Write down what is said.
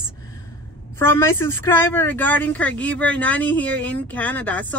From my subscriber regarding caregiver nanny here in Canada. So